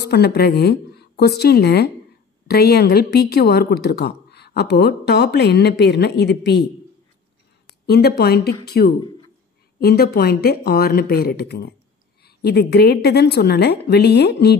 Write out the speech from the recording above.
பண்ண பிறகு கொஸ்டினில் ட்ரையாங்கிள் PQR கொடுத்துருக்கான். அப்போது டாப்பில் என்ன பேர்னா இது P, இந்த பாயிண்ட்டு Q, இந்த பாயிண்ட்டு Rனு பேர் எடுக்குங்க. இது கிரேட்டர் சொன்னால வெளியே நீ.